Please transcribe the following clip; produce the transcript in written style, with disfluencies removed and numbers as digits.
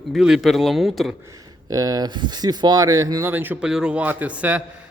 Білий перламутр, всі фари, не треба нічого полірувати, все.